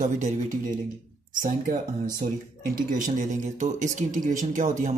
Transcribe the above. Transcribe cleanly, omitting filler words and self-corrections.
भी डेरिवेटिव ले लेंगे, साइन का सॉरी इंटीग्रेशन ले लेंगे। तो इसकी इंटीग्रेशन क्या होती है?